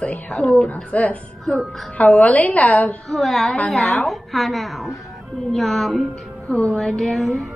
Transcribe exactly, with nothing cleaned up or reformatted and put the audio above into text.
See how to pronounce this. Hauoli Love Hanau. Hanau. Yom Holiday.